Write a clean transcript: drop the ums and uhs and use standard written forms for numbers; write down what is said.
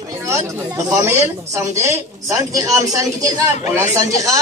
3000, 100 dirhams, 5 dirhams, 5 dirhams, on a 5 dirhams.